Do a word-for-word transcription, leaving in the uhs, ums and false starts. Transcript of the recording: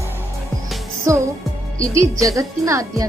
So ಇಡೀ ಜಗತ್ತಿನಾದ್ಯಂತ.